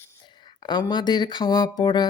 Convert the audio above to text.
আমাদের খাওয়া পড়া।